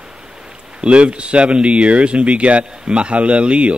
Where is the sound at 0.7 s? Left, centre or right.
Right.